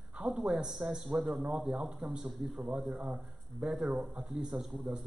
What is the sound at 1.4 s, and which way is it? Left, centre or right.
Speech, right.